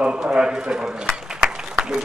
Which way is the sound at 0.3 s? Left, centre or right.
Centre.